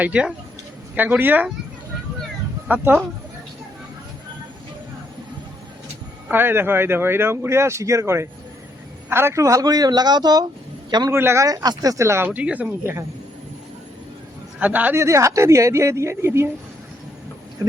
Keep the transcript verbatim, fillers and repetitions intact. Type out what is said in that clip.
এইটা কেন করিয়া আর তো এই দেখো, এই দেখো, এইরকম করিয়া শিকার করে। আর একটু ভালো করে লাগাও তো, কেমন করে লাগায়, আস্তে আস্তে লাগাবো, ঠিক আছে? মুখ দেখায় আর দিয়ে দিয়ে হাতে দিয়ে দিয়ে দিয়ে দিয়ে দিয়ে।